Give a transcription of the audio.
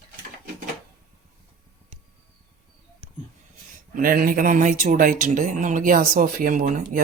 നമ്മുടെ എണ്ണയൊക്കെ നന്നായി ചൂടായിട്ടുണ്ട്. നമ്മൾ ഗ്യാസ് ഓഫ് ചെയ്യാൻ പോവാണ്.